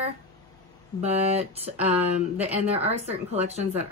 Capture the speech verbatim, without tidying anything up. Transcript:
But, um, the, and there are certain collections that